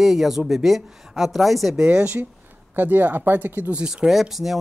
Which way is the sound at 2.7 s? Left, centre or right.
Right.